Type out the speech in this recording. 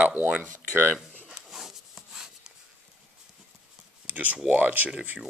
One, okay. Just watch it if you